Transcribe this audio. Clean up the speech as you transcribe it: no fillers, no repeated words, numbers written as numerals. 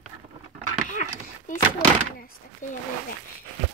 Her, these two are kind of stuck together.